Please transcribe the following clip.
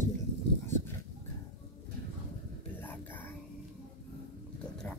Masker belakang untuk.